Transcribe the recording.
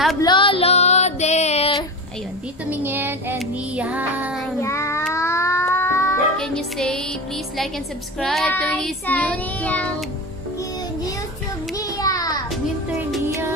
Have Lolo there. Ayun, Tito Mingel and Liam. Yeah. What can you say? Please like and subscribe to his YouTube. YouTube Liam. Winter Liam.